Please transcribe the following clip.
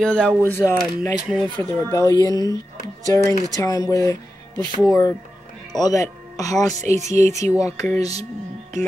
Feel that was a nice moment for the rebellion during the time where before all that Hoth AT-AT walkers.